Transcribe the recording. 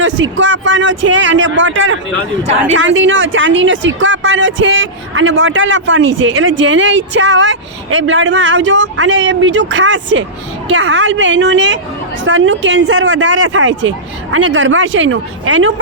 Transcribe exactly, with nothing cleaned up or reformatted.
સિક્કો આપવાનો છે અને બોટલ, ચાંદીનો ચાંદીનો સિક્કો આપવાનો છે અને બોટલ આપવાની છે. એટલે જેને ઈચ્છા હોય એ બ્લડમાં આવજો. અને એ બીજું ખાસ છે કે હાલ બહેનોને સ્તનનું કેન્સર વધારે થાય છે અને ગર્ભાશયનું, એનું.